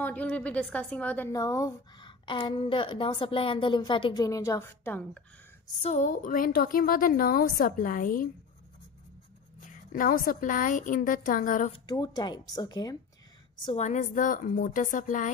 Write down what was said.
Module will be discussing about the nerve and nerve supply and the lymphatic drainage of tongue. So when talking about the nerve supply in the tongue are of two types, okay? So one is the motor supply.